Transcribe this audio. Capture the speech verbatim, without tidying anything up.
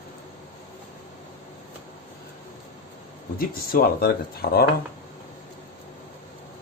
ودي بتستوي على درجة حرارة.